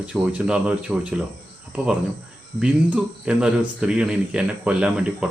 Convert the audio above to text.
ചോദിച്ചിട്ടുണ്ടായിരുന്നവർ ചോദിച്ചല്ലോ. അപ്പോൾ പറഞ്ഞു, ബിന്ദു എന്നൊരു സ്ത്രീയാണ് എനിക്ക് എന്നെ കൊല്ലാൻ വേണ്ടി.